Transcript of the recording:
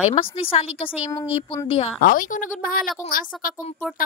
Ay mas nisalig ka sa imong ngipon diha. Aw, ikaw na gud bahala kung asa ka komportable.